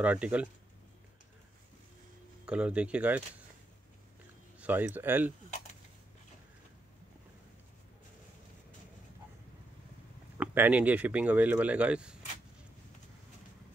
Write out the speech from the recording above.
Article colour देखिए guys, size L, pan India shipping available है guys.